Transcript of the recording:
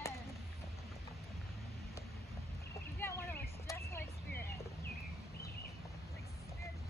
We've got one that looks just like Spirit. It's like Spirit.